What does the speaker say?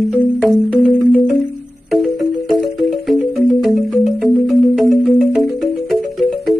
(no speech)